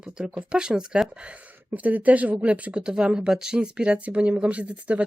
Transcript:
Tylko w Passion Scrap. Wtedy też w ogóle przygotowałam chyba trzy inspiracje, bo nie mogłam się zdecydować.